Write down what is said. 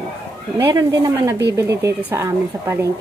Meron din naman nabibili dito sa amin sa palengke.